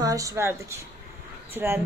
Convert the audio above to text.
Sipariş verdik. Tren.